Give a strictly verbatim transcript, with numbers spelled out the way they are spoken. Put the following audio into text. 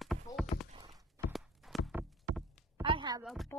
Boulder. I have a